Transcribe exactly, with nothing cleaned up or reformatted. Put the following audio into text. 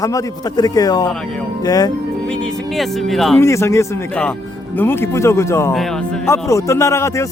한마디 부탁드릴게요. 간단하게요. 예. 국민이 승리했습니다. 국민이 승리했습니까? 너무 기쁘죠, 그죠? 네, 맞습니다. 앞으로 어떤 나라가 되었?